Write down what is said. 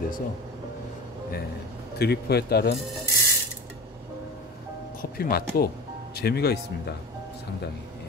돼서, 예, dripper에 따른 커피 맛도 재미가 있습니다. 상당히.